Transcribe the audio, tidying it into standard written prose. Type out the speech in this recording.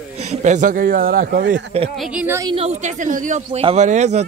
Pensó que iba a dar asco a mí. Es que no, y no, usted se lo dio, pues. Ah, por eso.